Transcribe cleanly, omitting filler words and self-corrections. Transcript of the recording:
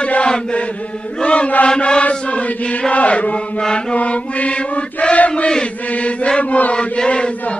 Mbere rungano sugira rungano, mwibuke mwizihize mwogeza.